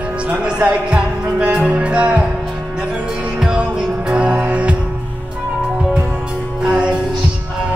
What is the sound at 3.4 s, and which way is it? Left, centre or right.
Music, centre.